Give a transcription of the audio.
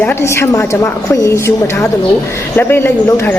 တစ်ချက်မှကျမအခွင့်အရေးယူမထားသလိုလက်ပေးလက်ယူလုပ်ထား။